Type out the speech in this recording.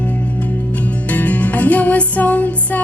Anioły są.